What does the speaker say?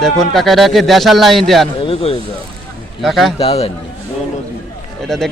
দেখুন কাকা, এটা কি দেশাল না ইন্ডিয়ান? কাকা তা জানি। এটা।